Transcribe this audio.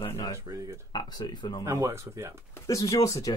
I don't know. It's really good. Absolutely phenomenal. And works with the app. This was your suggestion.